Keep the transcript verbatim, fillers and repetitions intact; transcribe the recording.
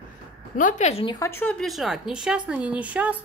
Но опять же, не хочу обижать. Несчастный, не несчастный.